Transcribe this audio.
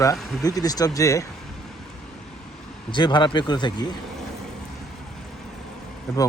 2-3 stop যেয়ে যে ভাড়া পে করে থাকি এবং।